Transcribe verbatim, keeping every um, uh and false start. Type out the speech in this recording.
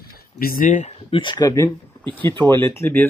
Bizi üç kabin, iki tuvaletli bir